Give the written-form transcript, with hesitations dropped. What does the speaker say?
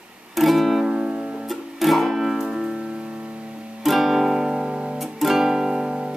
(no speech)